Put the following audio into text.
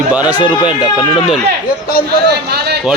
1200 రూపాయలు అంట, 1200.